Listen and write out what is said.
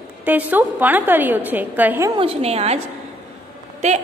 તે શું પણ કર્યું છે? કહે મુજને આજ. તે.